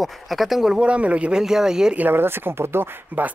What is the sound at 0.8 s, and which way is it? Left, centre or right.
Speech, right.